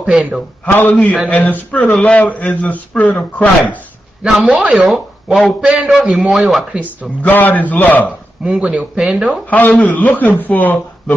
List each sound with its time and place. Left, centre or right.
0.0 s speech: centre
0.7 s a man's voice: left
4.2 s a man's voice: centre
4.5 s speech: centre
7.2 s a man's voice: left
8.5 s speech: centre
9.8 s a man's voice: left